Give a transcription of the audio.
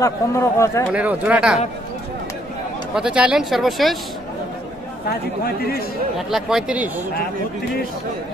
15 15 জোড়াটা কত চাইলেন সর্বশেষ? 35। 1,35,000। 32।